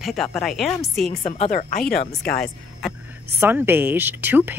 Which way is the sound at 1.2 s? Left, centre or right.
Left.